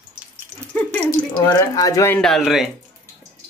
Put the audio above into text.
और अजवाइन डाल रहे हैं।